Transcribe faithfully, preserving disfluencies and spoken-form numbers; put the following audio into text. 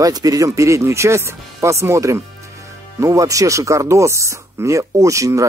Давайте перейдем в переднюю часть, посмотрим. Ну, вообще шикардос. Мне очень нравится.